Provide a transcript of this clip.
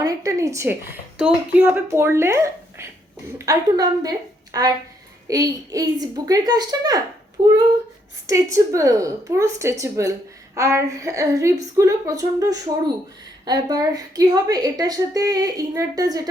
অনেকটা নিচে, তো কি হবে, পরলে আর একটু নামবে। আর এই এই বুকের কাজটা না পুরো স্ট্রেচেবল, পুরো স্ট্রেচেবল। আর রিবসগুলো প্রচণ্ড সরু। এবার কি হবে, এটার সাথে ইনারটা যেটা।